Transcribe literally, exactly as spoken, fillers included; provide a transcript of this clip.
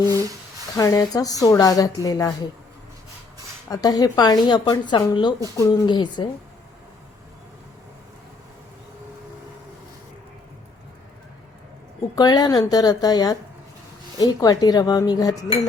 खाण्याचा सोडा घातलेला आहे. आता हे पाणी आपण चांगलं उकळून घ्यायचं आहे. उकळल्यानंतर आता यात एक वाटी रवा मी घातलेला.